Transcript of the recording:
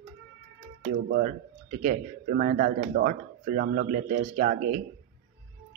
Tuber, ठीक है। फिर मैंने डाल दिया डॉट। फिर हम लोग लेते हैं उसके आगे।